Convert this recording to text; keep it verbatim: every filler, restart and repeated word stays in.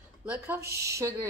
Look how sugary.